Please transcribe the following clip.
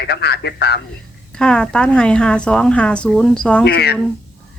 กับ573 ค่ะ ตัดให้52 50 20